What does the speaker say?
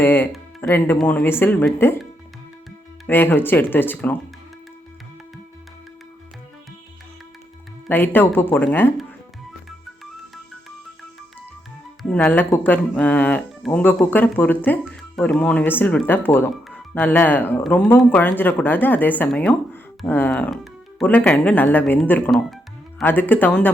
2-3 whistle விட்டு வேக வச்சு எடுத்து வச்சுக்கணும். லைட்டாக உப்பு போடுங்க. நல்லா குக்கர் உங்கள் குக்கரை பொறுத்து ஒரு 3 விசில் விட்டால் போதும். நல்லா ரொம்பவும் குழஞ்சிடக்கூடாது. அதே சமயம் உருளைக்கிழங்கு நல்லா வெந்திருக்கணும். அதுக்கு தகுந்த